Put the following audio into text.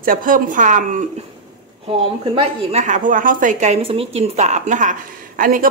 จะเพิ่มความ หอมขึ้นมาอีกนะคะ เพราะว่าเฮาใส่ไก่มันจะมีกลิ่นสาบนะคะ อันนี้ก็